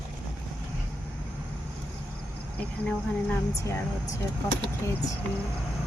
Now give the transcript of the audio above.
এখানে ওখানে নামছি আর হচ্ছে কফি খেয়েছি।